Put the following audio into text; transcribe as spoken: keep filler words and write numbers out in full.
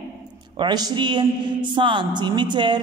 وعشرين سنتيمتر.